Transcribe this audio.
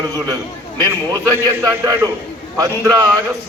చూడలేదు. నేను మోసం చేస్తా అంటాడు. 15 ఆగస్టు.